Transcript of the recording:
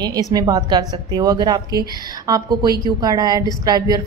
इसमें बात कर सकते हो। अगर आपको कोई क्यू कार्ड आया, डिस्क्राइब your.